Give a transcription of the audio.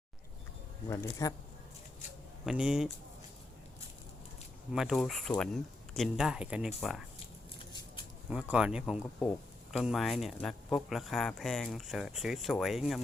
สวัสดีครับ วันนี้ มาดูสวนกินได้กันดีกว่า เมื่อก่อนนี้ผมก็ปลูกต้นไม้เนี่ยพวกราคาแพงสวยๆ